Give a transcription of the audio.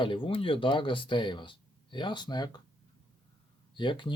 Вуньо, Дагас, Тейвас. Ясно, як.